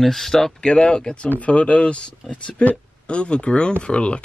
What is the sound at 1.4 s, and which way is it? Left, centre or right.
Speech, left.